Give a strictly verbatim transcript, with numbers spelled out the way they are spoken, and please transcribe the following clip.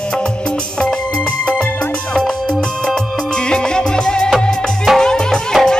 कि कबले।